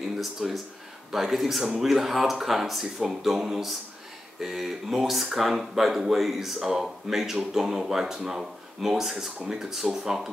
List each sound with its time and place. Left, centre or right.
0.2 s speech: centre